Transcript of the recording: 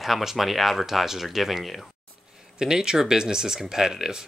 How much money advertisers are giving you. The nature of business is competitive.